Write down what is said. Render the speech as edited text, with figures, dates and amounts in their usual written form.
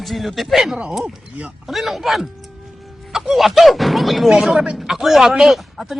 Silyo tipin. Tara oh. Iya. Ano nang pan? Ako ato. Ako imuha mo. Ako ato. Ato.